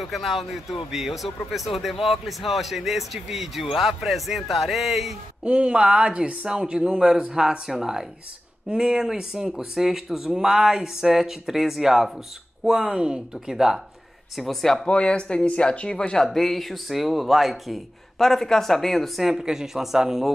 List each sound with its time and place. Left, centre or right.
0.0 s speech: centre
5.4 s speech: right; by 12.1 s centre
12.6 s speech: centre
14.3 s speech: centre
14.9 s speech: left
16.2 s speech: centre
19.3 s speech: centre